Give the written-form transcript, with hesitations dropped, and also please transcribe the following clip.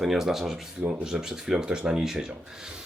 To nie oznacza, że przed chwilą ktoś na niej siedział.